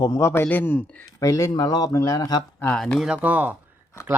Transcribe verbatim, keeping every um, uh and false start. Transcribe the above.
ผมก็ไปเล่นไปเล่นมารอบนึงแล้วนะครับ อ่าอันนี้แล้วก็